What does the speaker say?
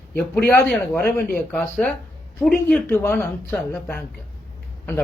எப்படியாவது எனக்கு வர வேண்டிய காசை புடுங்கிட்டு வான்னு அனுப்பிச்சான்ல பேங்க். அந்த